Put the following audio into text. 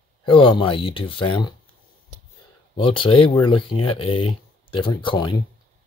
Hello, my YouTube fam. Well, today we're looking at a different coin.